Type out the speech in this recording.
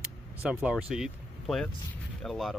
Sunflower seed plants, got a lot of.